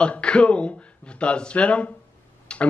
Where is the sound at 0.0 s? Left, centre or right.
Left.